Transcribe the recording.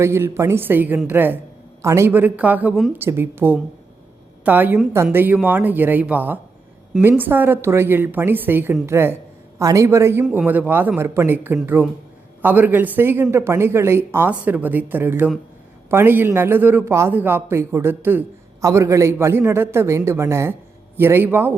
துறையில் பணி செய்கின்ற அனைவருக்காகவும் ஜெபிப்போம். தாயும் தந்தையுமான இறைவா, மின்சாரத்துறையில் பணி செய்கின்ற அனைவரையும் உமது பாதம் அர்ப்பணிக்கின்றோம். அவர்கள் செய்கின்ற பணிகளை ஆசிர்வதித்தருளும். பணியில் நல்லதொரு பாதுகாப்பை கொடுத்து அவர்களை வழிநடத்த வேண்டுமென இறைவா.